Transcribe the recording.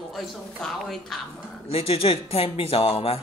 愛送搞去談啊！你最中意聽邊首啊？我媽？